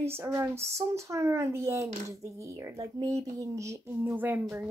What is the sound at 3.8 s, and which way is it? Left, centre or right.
Speech, right.